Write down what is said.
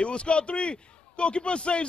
He will score three. Goalkeeper saves.